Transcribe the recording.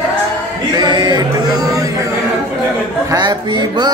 Happy.